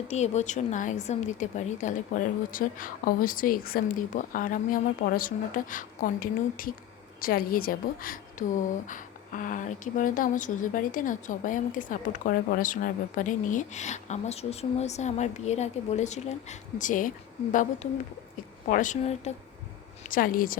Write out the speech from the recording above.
যদি এবছর না এক্সাম দিতে পারি, তাহলে পরের বছর অবশ্যই এক্সাম দিব। আর আমি আমার পড়াশোনাটা কন্টিনিউ ঠিক চালিয়ে যাব। তো আর কী বলতো, আমার শ্বশুরবাড়িতে না সবাই আমাকে সাপোর্ট করে পড়াশোনার ব্যাপারে নিয়ে। আমার শ্বশুরমশাই আমার বিয়ের আগে বলেছিলেন যে, বাবু, তুমি পড়াশোনাটা চালিয়ে যাও।